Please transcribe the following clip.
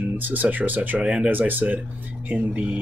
Etc., etc. And as I said in the